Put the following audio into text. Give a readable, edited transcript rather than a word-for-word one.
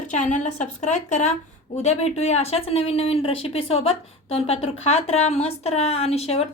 चॅनलला सबस्क्राईब करा. उद्या भेटूया अशाच नवीन नवीन रेसिपीसोबत. तोंडपात्र खात राहा, मस्त राहा आणि शेवट.